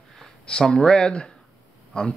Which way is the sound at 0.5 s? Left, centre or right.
Centre.